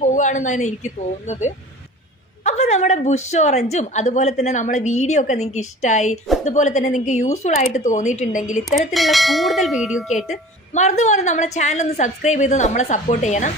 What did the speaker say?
പോവുകയാണെന്നാണ് എനിക്ക് തോന്നുന്നത്. അപ്പോൾ നമ്മുടെ ബുഷ് ഓറഞ്ചും അതുപോലെ തന്നെ നമ്മളെ വീഡിയോ ഒക്കെ നിങ്ങൾക്ക് ഇഷ്ടമായി, അതുപോലെ തന്നെ നിങ്ങൾക്ക് യൂസ്ഫുൾ ആയിട്ട് തോന്നിയിട്ടുണ്ടെങ്കിൽ ഇത്തരത്തിലുള്ള കൂടുതൽ വീഡിയോ ഒക്കെ ആയിട്ട് മറന്നുപോകാതെ നമ്മളെ ചാനൽ ഒന്ന് സബ്സ്ക്രൈബ് ചെയ്ത് നമ്മളെ സപ്പോർട്ട് ചെയ്യണം.